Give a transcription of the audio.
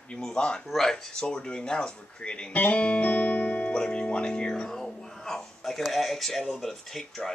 You move on. Right. So what we're doing now is we're creating whatever you want to hear. Oh, wow. I can actually add a little bit of tape drive.